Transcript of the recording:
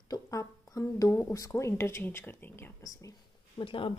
तो आप हम दो उसको इंटरचेंज कर देंगे आपस में। मतलब अब।